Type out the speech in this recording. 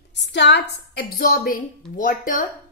Starts absorbing water.